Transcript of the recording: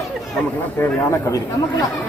நமக்கெல்லாம் தேவையான கவிதை.